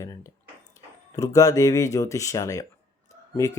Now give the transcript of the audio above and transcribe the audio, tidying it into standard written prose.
దుర్గాదేవి జ్యోతిష్యాలయం. మీకు.